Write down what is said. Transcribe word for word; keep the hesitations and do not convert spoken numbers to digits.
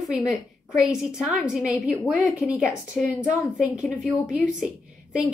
For him at crazy times. He may be at work and he gets turned on thinking of your beauty, thinking